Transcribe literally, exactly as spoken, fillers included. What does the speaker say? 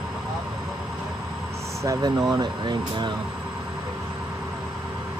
Seven on it right now.